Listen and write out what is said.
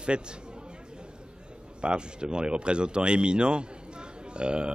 Faite par justement les représentants éminents.